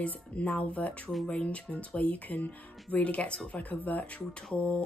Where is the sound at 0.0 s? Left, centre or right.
Left.